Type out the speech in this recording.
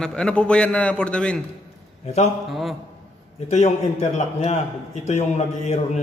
Ano po ba yan na for the win? Ito? Oo. Ito yung interlock niya. Ito yung nag-error niya.